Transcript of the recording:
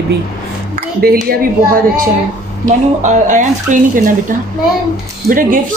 भी डहलिया भी बहुत अच्छा है। मनु, आयान स्प्रे नहीं करना बेटा, बेटा गिफ्ट।